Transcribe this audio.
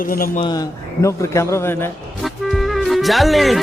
ನಮ್ಮ ಇನ್ನೊಬ್ರು ಕ್ಯಾಮ್ರಾಮ್ಯಾನ್. ಜಾಲಿ.